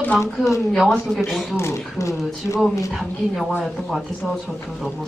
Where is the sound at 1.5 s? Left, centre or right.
Left.